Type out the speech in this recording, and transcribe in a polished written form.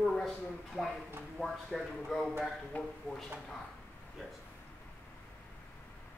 Were arrested on the 20th and you weren't scheduled to go back to work for some time. Yes.